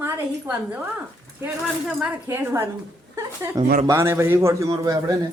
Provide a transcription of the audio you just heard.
મારે શીખવાનું છે હો. ખેડવાનું છે મારે ખેડવાનું. મારા બાને ભાઈ શીખવાડશે મારો ભાઈ આપણે ને.